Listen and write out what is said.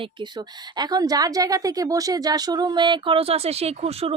কিছু। এখন যার জায়গা থেকে বসে যার শোরুমে খরচ আছে সেই শোরুম।